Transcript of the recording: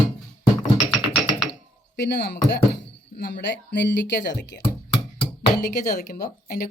പിന്നെ നമുക്ക് നമ്മുടെ നെല്ലിക്ക ചതയ്ക്കുക. നെല്ലിക്ക ചതയ്ക്കുമ്പോൾ അതിന്റെ